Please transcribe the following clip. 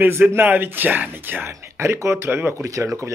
Bimeze nabi cyane cyane, ariko turabibakurikirana uko.